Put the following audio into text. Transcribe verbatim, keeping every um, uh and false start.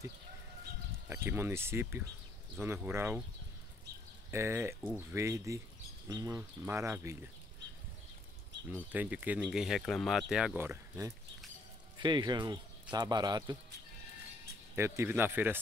Aqui município, zona rural, é o verde uma maravilha. Não tem de que ninguém reclamar até agora, né? Feijão tá barato. Eu tive na feira.